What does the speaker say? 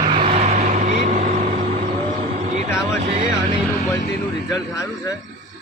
Kit આવે છે અને એનું મલ્ટીનું રિઝલ્ટ સારું છે.